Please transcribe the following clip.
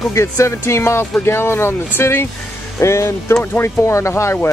We'll get 17 miles per gallon on the city and 24 on the highway.